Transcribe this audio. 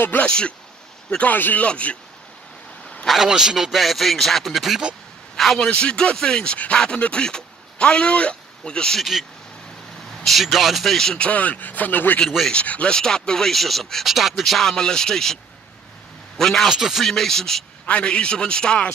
Bless you because he loves you. I don't want to see no bad things happen to people. I want to see good things happen to people. Hallelujah. When you seek God's face and turn from the wicked ways. Let's stop the racism. Stop the child molestation. Renounce the Freemasons and the Eastern Stars.